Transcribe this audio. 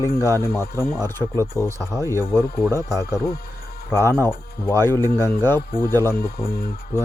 లింగాన్ని మాత్రం అర్చకులతో సహా ఎవ్వరు కూడా తాకరు. ప్రాణ వాయులింగంగా పూజలందుకుంటూ.